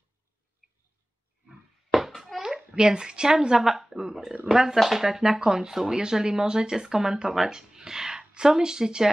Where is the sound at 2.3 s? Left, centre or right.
Centre.